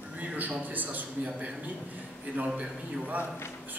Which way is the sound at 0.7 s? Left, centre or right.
Right.